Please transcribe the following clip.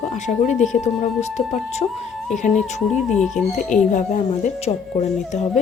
আশা করি দেখে তোমরা বুঝতে পারছো। এখানে ছুরি দিয়ে কিন্তু এইভাবে আমাদের চপ করে নিতে হবে।